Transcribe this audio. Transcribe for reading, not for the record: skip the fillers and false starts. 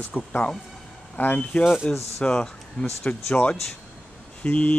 Cooktown, and here is Mr. George. He